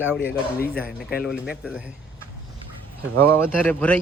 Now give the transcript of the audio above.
આવડી ગાડી લઈ જાય ને કાલે ઓલી મેકતા જાય. હવા વધારે ભરાઈ.